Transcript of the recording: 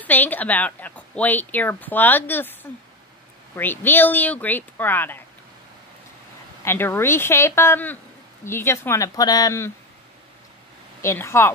Think about Equate earplugs. Great value, great product. And to reshape them, you just want to put them in hot